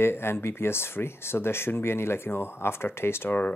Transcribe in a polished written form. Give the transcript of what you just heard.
And BPS free, so there shouldn't be any like, you know, aftertaste or